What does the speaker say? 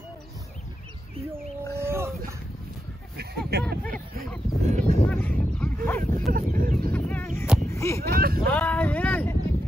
Ай, эй!